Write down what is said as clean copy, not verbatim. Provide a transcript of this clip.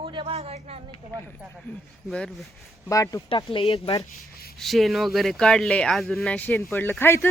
उद्या बागायचं नाही, नुसतं बाटूक टाकायचं. बर बर, बाटूक टाकलंय एक बार, शेण वगैरे काढलंय, अजून नाही शेण पडलं खायचं.